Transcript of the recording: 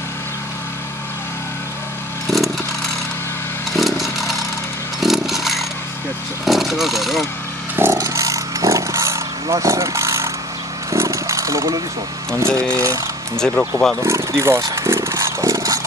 Schiaccia l'acceleratore, no? Lascia solo quello di sopra. Non sei preoccupato? Di cosa?